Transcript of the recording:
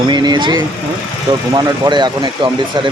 ঘুমিয়ে নিয়েছি। তো ঘুমানোর পরে এখন একটু অমৃতসরে।